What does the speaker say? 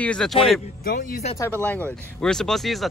Use the 20. Hey, don't use that type of language. We were supposed to use the